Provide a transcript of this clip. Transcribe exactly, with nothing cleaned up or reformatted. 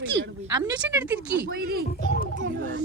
അമ്നൂഷിന്റെ അടുത്തിരിക്കി.